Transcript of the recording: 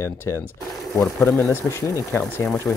and 10s. We're going to put them in this machine and count and see how much we